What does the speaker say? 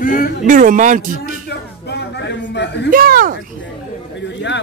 Be romantic. Yeah.